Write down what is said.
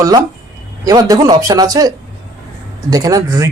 করলাম। এবার দেখুন অপশান আছে, দেখে নেন।